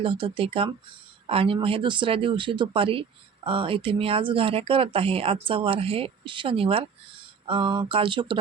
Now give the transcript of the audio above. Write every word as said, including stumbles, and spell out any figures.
होतं ते काम. आणि मग हे दुसऱ्या दिवशी दुपारी इथे मी आज घाऱ्या करत आहे. आजचा वार आहे शनिवार. काल शुक्रवार.